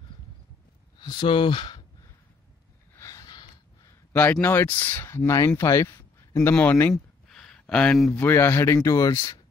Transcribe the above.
So right now it's 9:05 in the morning and we are heading towards